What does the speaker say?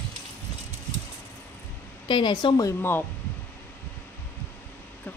Cây này số 11.